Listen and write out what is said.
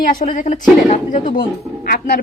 আসলে যেখানে ছিলেন, আপনি যেহেতু বোন, আপনার।